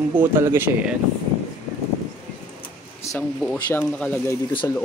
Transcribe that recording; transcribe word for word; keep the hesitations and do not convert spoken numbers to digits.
Buo talaga siya eh. Ano? Isang buo siyang nakalagay dito sa loob.